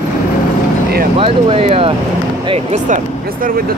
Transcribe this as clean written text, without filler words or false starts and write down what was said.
Yeah, by the way, hey, mister with the